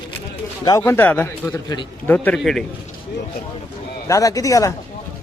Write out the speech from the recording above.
गाव कोणतं दादा? धोतरखेडी. धोतरखेडे. दादा, किती गेला?